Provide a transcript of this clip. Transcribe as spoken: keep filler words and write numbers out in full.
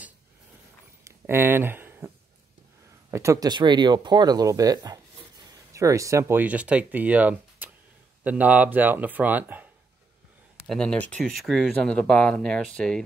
And I took this radio apart a little bit. It's very simple. You just take the, uh, the knobs out in the front, and then there's two screws under the bottom there, see?